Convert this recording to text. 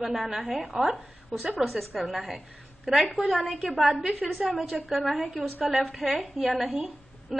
बनाना है और उसे प्रोसेस करना है। राइट को जाने के बाद भी फिर से हमें चेक करना है कि उसका लेफ्ट है या नहीं।